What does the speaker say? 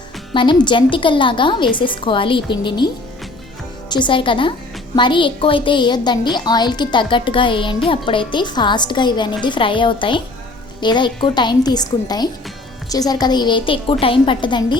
మనం జంతికల్లాగా వేసేసుకోవాలి ఈ పిండిని. చూసారు కదా, మరీ ఎక్కువైతే వేయొద్దండి, ఆయిల్కి తగ్గట్టుగా వేయండి. అప్పుడైతే ఫాస్ట్గా ఇవి అనేది ఫ్రై అవుతాయి, లేదా ఎక్కువ టైం తీసుకుంటాయి. చూసారు కదా, ఇవి అయితే ఎక్కువ టైం పట్టదండి.